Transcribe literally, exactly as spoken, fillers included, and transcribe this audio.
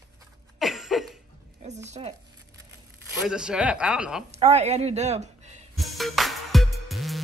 Where's the strap? Where's the strap? I don't know. All right, you gotta do the dub.